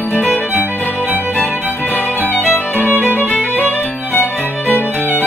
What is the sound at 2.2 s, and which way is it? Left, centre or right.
Music, left.